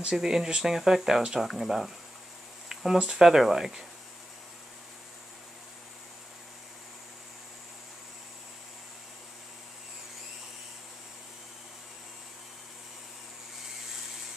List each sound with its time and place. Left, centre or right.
0.0 s speech: centre
2.7 s a sound: centre
3.0 s speech: centre